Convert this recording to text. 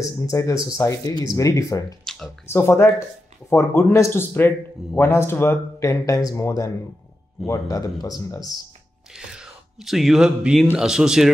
Inside the society is very different. Okay. So for that, for goodness to spread, one has to work 10 times more than what the other person does. So you have been associated